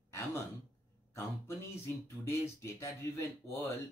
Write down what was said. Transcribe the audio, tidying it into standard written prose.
Among companies in today's data-driven world,